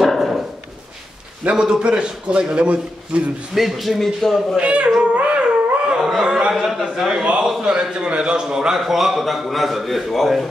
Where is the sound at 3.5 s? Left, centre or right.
Centre.